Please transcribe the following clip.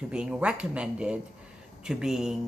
To being recommended, to being